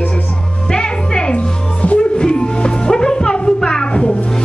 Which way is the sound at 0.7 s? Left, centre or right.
Left.